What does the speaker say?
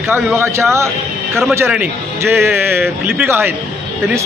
एका विभागाच्या कर्मचाऱ्यांनी, जे लिपिक आहेत, त्यांनी.